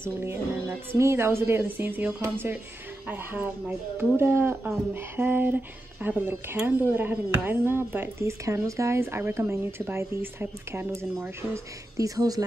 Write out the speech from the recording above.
Zuli, and then that's me. That was the day of the CNCO concert. I have my Buddha head. I have a little candle that I haven't lighted up, but these candles, guys, I recommend you to buy these type of candles in Marshalls. These hoes.